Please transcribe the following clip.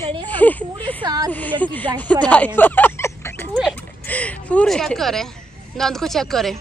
हम पूरे 7 मिनट की ड्राइव पर आए हैं। पूरे। चेक करें, नंद को चेक करें।